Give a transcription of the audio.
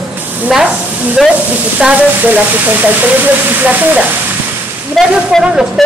las y los diputados de la 63 legislatura. Y varios fueron los temas.